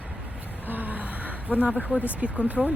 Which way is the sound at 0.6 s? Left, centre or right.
Right.